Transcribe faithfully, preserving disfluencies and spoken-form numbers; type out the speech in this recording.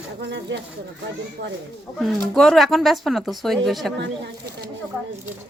এখন আর ব্যস্ত না, কয়দিন পরে। হুম, গরু এখন বেচবো না তো, চৈত বৈশাখ। মানুষ আসছে তাহলে।